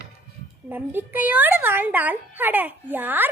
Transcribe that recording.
நம்பிக்கையோடு வாழ்ந்தால் அட யார்.